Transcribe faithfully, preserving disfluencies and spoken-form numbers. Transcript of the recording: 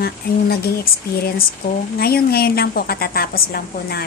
Yung naging experience ko. Ngayon, ngayon lang po, katatapos lang po namin.